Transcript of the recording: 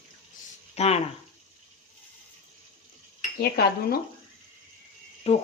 ધાણા, એક આદુનો.